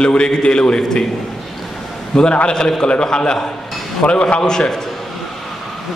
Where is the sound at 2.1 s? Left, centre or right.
Centre.